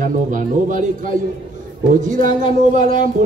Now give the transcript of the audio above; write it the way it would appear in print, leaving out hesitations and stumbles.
Noba n'obalekayo ogiranga n'obalambula.